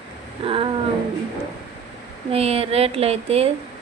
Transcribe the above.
మీ రేట్లు అయితే.